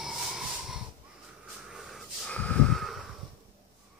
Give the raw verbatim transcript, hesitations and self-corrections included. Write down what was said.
(no speech)